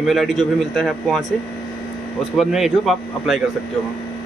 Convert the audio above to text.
Email ID जो भी मिलता है आपको वहाँ से, उसके बाद में ये जॉब आप अप्लाई कर सकते हो।